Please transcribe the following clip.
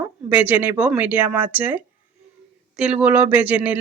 ভেজে নেব মিডিয়াম আঁচে। তিলগুলো ভেজে নিলে।